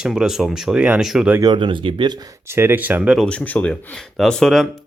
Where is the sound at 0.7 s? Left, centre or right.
Right.